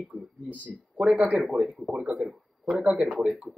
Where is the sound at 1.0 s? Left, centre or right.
Centre.